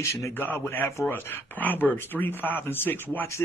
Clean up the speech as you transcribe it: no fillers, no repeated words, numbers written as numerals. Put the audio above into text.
That God would have for us. Proverbs 3, 5, and 6. Watch this.